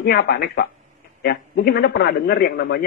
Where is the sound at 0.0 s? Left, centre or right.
Left.